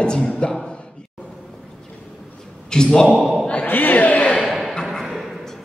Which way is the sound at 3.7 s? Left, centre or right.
Left.